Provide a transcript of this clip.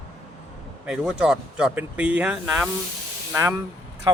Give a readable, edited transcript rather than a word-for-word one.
ไม่รู้ว่าจอดเป็นปีฮะน้ำเข้า